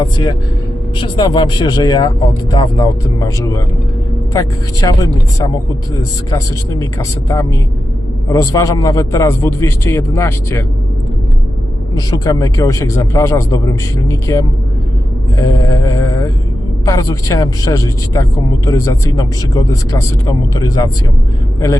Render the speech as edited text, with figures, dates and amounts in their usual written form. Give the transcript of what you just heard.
Przyznam wam się, że ja od dawna o tym marzyłem. Tak chciałem mieć samochód z klasycznymi kasetami. Rozważam nawet teraz W211. Szukam jakiegoś egzemplarza z dobrym silnikiem. Bardzo chciałem przeżyć taką motoryzacyjną przygodę z klasyczną motoryzacją. Najlepiej